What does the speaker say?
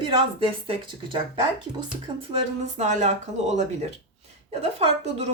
Biraz destek çıkacak. Belki bu sıkıntılarınızla alakalı olabilir. Ya da farklı durum.